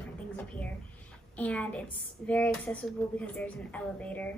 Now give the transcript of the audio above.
Things up here. And it's very accessible because there's an elevator.